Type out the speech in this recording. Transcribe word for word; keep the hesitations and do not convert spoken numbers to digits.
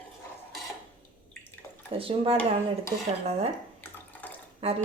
പശുവും പാലാണ് എടുത്തിട്ടുള്ളത്. അര.